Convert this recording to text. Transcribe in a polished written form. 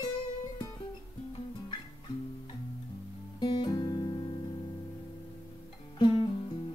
(no speech)